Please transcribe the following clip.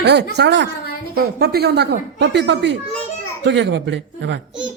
ए सावळ्या, पप्पी घेऊन दाखव. पप्पी, पप्पी तू घे का पप्पडे? हे बाय.